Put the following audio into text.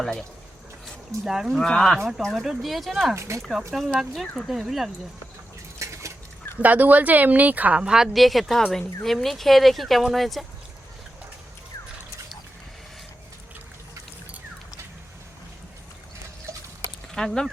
লাগে। দারুণ স্বাদ। আমার টমেটো দিয়েছে না, বেশ টক টক লাগছে, খেতে হেভি লাগছে। দাদু বলছে এমনিই খা, ভাত দিয়ে খেতে হবে না, এমনি খেয়ে দেখি কেমন হয়েছে। একদম।